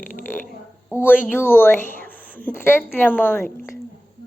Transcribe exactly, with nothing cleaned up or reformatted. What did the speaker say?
Ой-ой. Це для маленьких.